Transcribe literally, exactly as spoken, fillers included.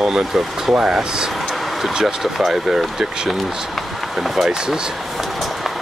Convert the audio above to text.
Element of class to justify their addictions and vices.